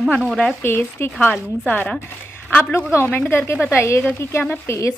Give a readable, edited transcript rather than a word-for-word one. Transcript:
मन हो रहा है पेस्ट ही खा लूँ सारा। आप लोग कमेंट करके बताइएगा कि क्या मैं पेस्ट